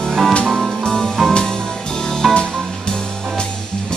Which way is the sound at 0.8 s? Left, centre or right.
Left.